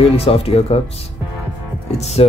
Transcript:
Really soft earcups. It's